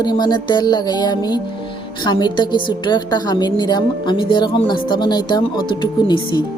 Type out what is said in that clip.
পরিমাণে তেল লাগাইয়া আমি খামির থাকি ছোট্ট একটা খামির নিরাম। আমি যেরকম নাস্তা বানাইতাম অতটুকু নিছি।